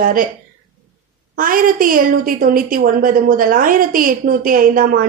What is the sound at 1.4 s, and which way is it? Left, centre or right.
A woman's voice, right.